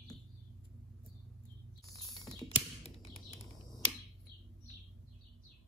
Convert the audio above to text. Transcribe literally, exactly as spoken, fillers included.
(no speech)